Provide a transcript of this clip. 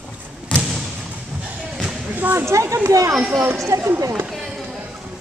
Come on, take them down, folks. Take them down.